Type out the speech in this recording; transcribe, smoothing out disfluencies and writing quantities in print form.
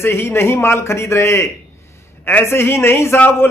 ऐसे ही नहीं माल खरीद रहे, ऐसे ही नहीं साहब वो।